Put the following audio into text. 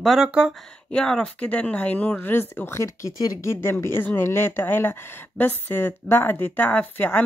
بركة، يعرف كده ان هينور رزق وخير كتير جدا بإذن الله تعالى، بس بعد تعب في عمل.